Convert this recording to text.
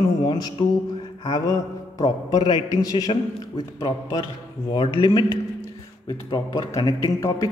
Who wants to have a proper writing session with proper word limit, with proper connecting topic.